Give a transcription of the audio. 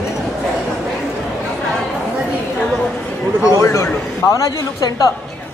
Bhavna ji, look centre.